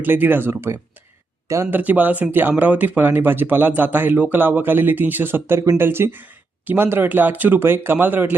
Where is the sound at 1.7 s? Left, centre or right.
Right.